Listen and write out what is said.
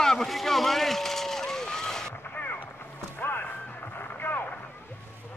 Way to go, buddy. 2, 1, go.